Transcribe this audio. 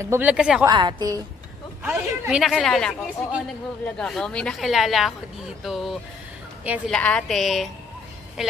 Nagbablog kasi ako, ate. May nakilala ko. Oo, nagbablog ako. May nakilala ako dito. Yan sila ate. Hello.